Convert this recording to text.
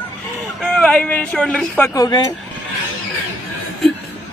भाई मेरे shoulders fuck हो गए।